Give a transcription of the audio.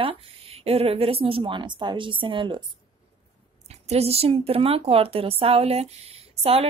Ir vyresnius žmonės, pavyzdžiui, senelius. 31 korta yra Saulė. Saulė.